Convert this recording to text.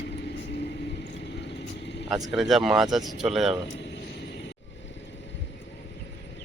আজকের যা মাছ আছে চলে যাবে।